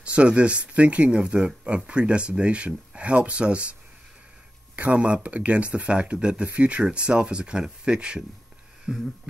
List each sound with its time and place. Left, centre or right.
0.0 s speech: centre
4.7 s speech: right
8.9 s a sound: centre